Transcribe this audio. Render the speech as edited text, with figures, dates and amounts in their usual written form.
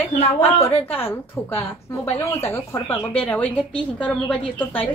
Arpore hwnkhe ang thuka. Mobile o jaga khorpango beraui hwnkhe pi hwnkhe oro mobile YouTube nai.